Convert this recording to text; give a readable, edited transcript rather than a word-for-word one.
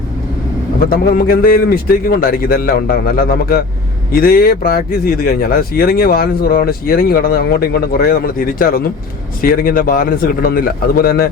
അപ്പം നമുക്ക് എന്തെങ്കിലും മിസ്റ്റേക്കും കൊണ്ടായിരിക്കും ഇതെല്ലാം ഉണ്ടാകുന്നത്. അല്ലാതെ നമുക്ക് ഇതേ പ്രാക്ടീസ് ചെയ്ത് കഴിഞ്ഞാൽ, അത് സ്റ്റിയറിംഗ് ബാലൻസ് കുറവാണ്, സ്റ്റിയറിംഗ് കടന്ന് അങ്ങോട്ടും ഇങ്ങോട്ടും കുറേ നമ്മൾ തിരിച്ചാലൊന്നും സ്റ്റിയറിങ്ങിന്റെ ബാലൻസ് കിട്ടണമെന്നില്ല. അതുപോലെ തന്നെ.